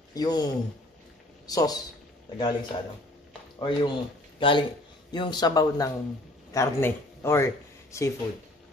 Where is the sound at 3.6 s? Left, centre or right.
Centre.